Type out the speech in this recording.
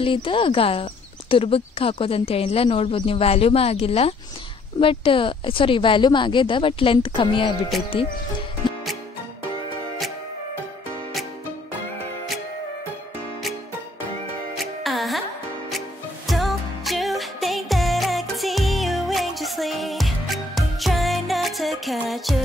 ಇದು ತುರ್ಬಕ್ಕೆ ಹಾಕೋದಂತ ಹೇಳಿಲ್ಲ, ನೋಡ್ಬೋದು ನೀವು. ವ್ಯಾಲ್ಯೂಮ್ ಆಗಿಲ್ಲ, but sorry volume ಆಗ್ಯದ, ಬಟ್ ಲೆಂತ್ ಕಮ್ಮಿ ಆಗಿಬಿಟ್ಟೈತಿ. Don't you think that I can see you anxiously? Try not to catch.